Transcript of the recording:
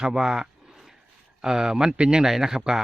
ครับว่า มันเป็นยังไงนะครับก็